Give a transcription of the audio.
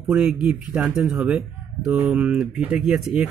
উপরে গিয়ে ভিটা আনচেঞ্জ হবে। তো ভিটা কি আছে?